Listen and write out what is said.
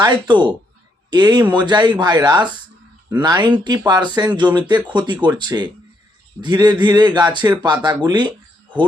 তাই তো এই মোজাইক ভাইরাস 90% জমিতে ক্ষতি করছে। ধীরে ধীরে গাছের পাতাগুলি।